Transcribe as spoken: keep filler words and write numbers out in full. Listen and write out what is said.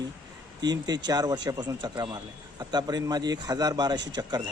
तीन ते चार वर्षापासून चकरा मारल्या. आतापर्यंत माझी एक हजार बाराशे चक्कर झाली.